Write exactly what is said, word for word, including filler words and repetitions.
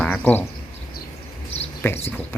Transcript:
าก็ แปดสิบหก